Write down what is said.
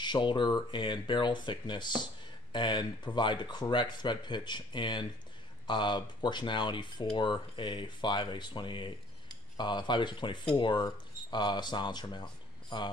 Shoulder and barrel thickness and provide the correct thread pitch and proportionality for a 5/8 28, 5/8 24 silencer mount.